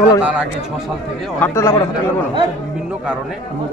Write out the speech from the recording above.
তার আগে 6 সাল থেকে অনেক বিভিন্ন কারণে।